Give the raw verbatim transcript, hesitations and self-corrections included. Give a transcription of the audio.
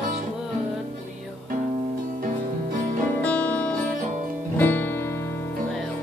What we are. Well.